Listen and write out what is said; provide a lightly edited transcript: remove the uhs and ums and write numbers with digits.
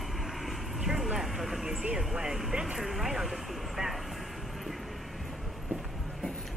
Turn left onto Museum Way, then turn right onto Fietspad.